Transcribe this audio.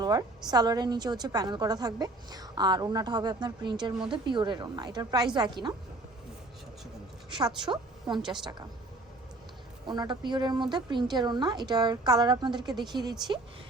সালোয়ারের নিচে হচ্ছে প্যানেল করা থাকবে। আর ওড়নাটা হবে আপনার প্রিন্টের মধ্যে, পিওরের ওড়না। এটার প্রাইস একই না? 750। 750 টাকা। ওড়নাটা পিওরের মধ্যে, প্রিন্টের ওড়না। এটার কালার আপনাদেরকে দেখিয়ে দিচ্ছি।